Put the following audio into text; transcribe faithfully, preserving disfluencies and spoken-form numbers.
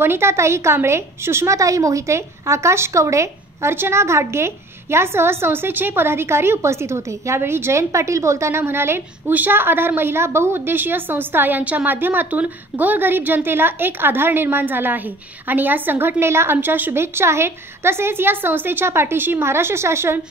वनिताताई कांबळे, सुषमाताई मोहिते, आकाश कवडे, अर्चना घाटगे यासह संस्थेचे पदाधिकारी उपस्थित होते. यावेळी जयंत पाटील बोलताना म्हणाले, उषा आधार महिला बहुउद्देशीय संस्था यांच्या माध्यमातून गोरगरीब जनतेला एक आधार निर्माण झाला आहे आणि या संघटनेला आमच्या शुभेच्छा आहेत. तसेच या संस्थेच्या पाठीशी महाराष्ट्र शासन.